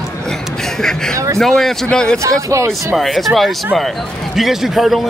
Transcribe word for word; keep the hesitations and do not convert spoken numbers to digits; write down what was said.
No, no answer. No, it's, it's probably smart. It's probably smart. You guys do card only?